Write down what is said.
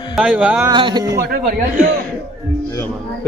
ભાઈ ભાઈ.